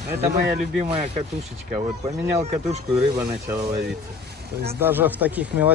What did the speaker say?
Это моя любимая катушечка. Вот поменял катушку, и рыба начала ловиться. То есть даже в таких мелочах.